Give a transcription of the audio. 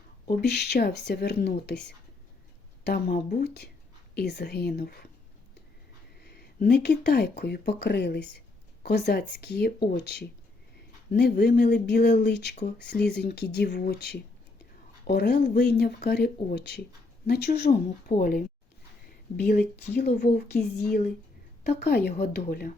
Обіщався вернутись, та, мабуть, і згинув. Не китайкою покрились козацькі очі, не вимили біле личко слізоньки дівочі. Орел вийняв карі очі на чужому полі. Біле тіло вовки з'їли, така його доля.